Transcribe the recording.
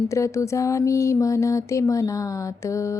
मंत्र तुझा मी म्हणते मनात.